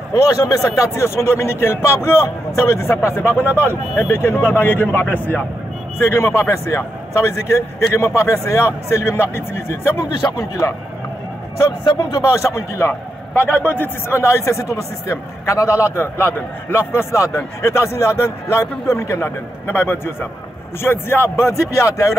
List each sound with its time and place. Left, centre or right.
0.1 s a man's voice: left
5.9 s a man's voice: left
10.1 s a man's voice: left
11.8 s speech: left
12.3 s a man's voice: left